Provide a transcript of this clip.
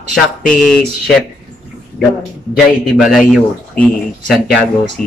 Siak ti chef jay ti balayyo ti Santiago City.